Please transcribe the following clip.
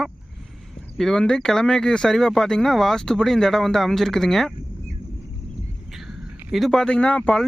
இது வந்து கிழமைக்கு சரிவாக பார்த்தீங்கன்னா வாஸ்துப்படி இந்த இடம் வந்து அமைஞ்சிருக்குதுங்க. இது பார்த்தீங்கன்னா.